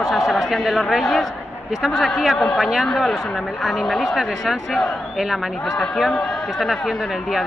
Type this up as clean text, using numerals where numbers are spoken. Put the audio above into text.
San Sebastián de los Reyes y estamos aquí acompañando a los animalistas de Sanse en la manifestación que están haciendo en el día de